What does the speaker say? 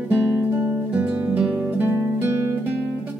(no speech)